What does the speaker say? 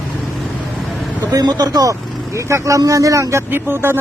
Ito po yung motor ko. Ikaklam nga nila hanggat di po daw.